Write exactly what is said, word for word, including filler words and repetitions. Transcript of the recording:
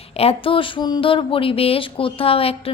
এত সুন্দর পরিবেশ, কোথাও একটা।